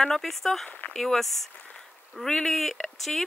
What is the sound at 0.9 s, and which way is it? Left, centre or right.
Speech, centre.